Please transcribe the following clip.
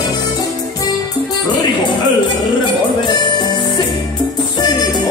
Rigo el revólver. Sí, sí.